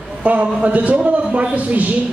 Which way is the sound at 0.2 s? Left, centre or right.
Right.